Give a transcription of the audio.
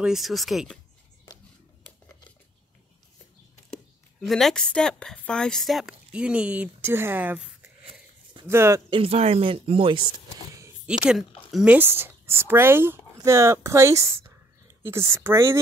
To escape. The next step, 5 step, you need to have the environment moist. You can mist, spray the place. You can spray the